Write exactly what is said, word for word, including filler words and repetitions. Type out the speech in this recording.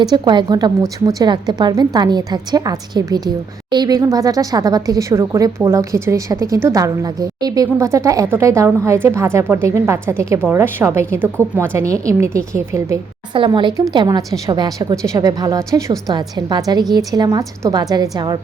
যে কয়েক ঘন্টা মুচমুচে রাখতে পারবেন তা নিয়ে থাকছে আজকের ভিডিও। এই বেগুন ভাজাটা সাদা ভাত থেকে শুরু করে পোলাও খিচুড়ির সাথে কিন্তু দারুণ লাগে। এই বেগুন ভাজাটা এতটাই দারুণ হয় যে ভাজার পর দেখবেন বাচ্চা থেকে বড়রা সবাই কিন্তু খুব মজা নিয়ে এমনিতেই খেয়ে ফেলবে। আসসালামু আলাইকুম, কেমন আছেন সবাই? আশা করছি সবাই ভালো আছেন, সুস্থ আছেন। বাজারে গিয়েছিলাম আজ, তো বাজারে যাওয়ার